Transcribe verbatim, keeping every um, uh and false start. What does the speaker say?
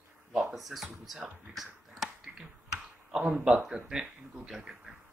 वापस से शुरू से आप लिख सकते हैं, ठीक है। अब हम बात करते हैं इनको क्या कहते हैं।